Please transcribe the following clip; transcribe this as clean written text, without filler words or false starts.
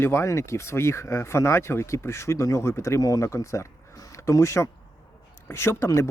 Вболівальників, своїх фанатів, які прийшли до нього і підтримували на концерт. Тому що, що б там не